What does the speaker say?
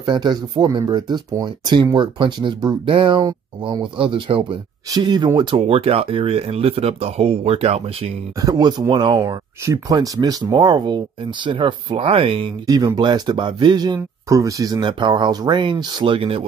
Fantastic Four member at this point. Teamwork punching this brute down, along with others helping. She even went to a workout area and lifted up the whole workout machine with one arm. She punched Miss Marvel and sent her flying, even blasted by Vision, proving she's in that powerhouse range, slugging it.